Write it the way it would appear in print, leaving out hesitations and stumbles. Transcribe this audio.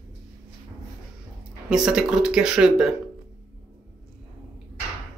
Niestety krótkie szyby.